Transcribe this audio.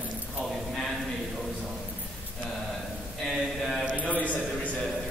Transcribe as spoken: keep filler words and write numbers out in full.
Call it man-made ozone. Uh, and uh, we notice that there is a